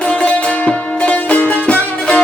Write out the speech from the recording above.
(no speech)